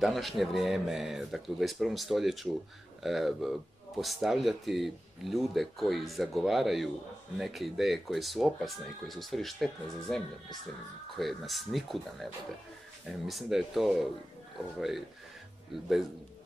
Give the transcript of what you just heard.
Današnje vrijeme, dakle u 21. stoljeću, postavljati ljude koji zagovaraju neke ideje koje su opasne i koje su u stvari štetne za zemlju, mislim, koje nas nikuda ne vode. Mislim da je to, da je